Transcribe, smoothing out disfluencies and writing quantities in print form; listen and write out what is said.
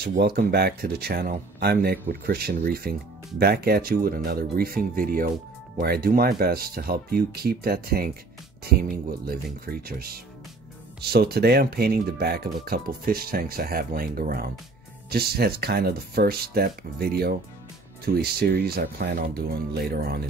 Welcome back to the channel. I'm Nick with Christian Reefing, back at you with another reefing video where I do my best to help you keep that tank teeming with living creatures. So today I'm painting the back of a couple fish tanks I have laying around, just as kind of the first step video to a series I plan on doing later on in